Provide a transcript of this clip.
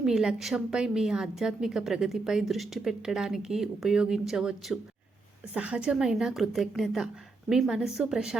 మీ లక్ష్యంపై, మీ ఆధ్యాత్మిక ప్రగతిపై దృష్టి పెట్టడానికి ఉపయోగించవచ్చు. సహజమైన కృతజ్ఞత. మీ మనస్సు.